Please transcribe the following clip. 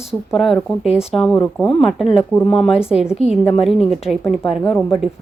சூப்பராக இருக்கும், டேஸ்ட்டாகவும் இருக்கும். மட்டனில் குருமா மாதிரி செய்கிறதுக்கு இந்த மாதிரி நீங்கள் ட்ரை பண்ணி பாருங்கள், ரொம்ப.